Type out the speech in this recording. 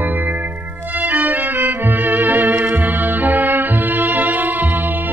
(no speech)